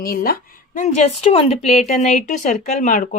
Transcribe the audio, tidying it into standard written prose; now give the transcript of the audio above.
ಇಲ್ಲ. ನಾನು ಜಸ್ಟ್ ಒಂದು ಪ್ಲೇಟನ್ನು ಇಟ್ಟು ಸರ್ಕಲ್ ಮಾಡ್ಕೊಂಡು.